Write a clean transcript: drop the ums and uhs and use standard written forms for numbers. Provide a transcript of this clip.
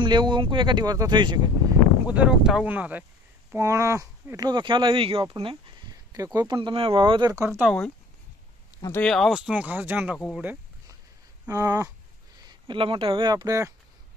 લેવું એવું કોઈ એકાદી વાર તો થઈ શકે, હું દર વખતે આવું ના થાય. પણ એટલો તો ખ્યાલ આવી ગયો આપણને કે કોઈ પણ તમે વાવેતર કરતા હોય તો એ આ વસ્તુનું ખાસ ધ્યાન રાખવું પડે. એટલા માટે હવે આપણે.